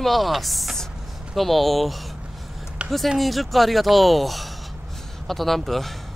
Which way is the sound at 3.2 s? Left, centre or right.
Centre.